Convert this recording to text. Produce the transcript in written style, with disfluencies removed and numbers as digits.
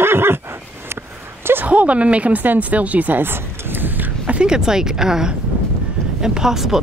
Just hold them and make them stand still, she says. I think it's impossible.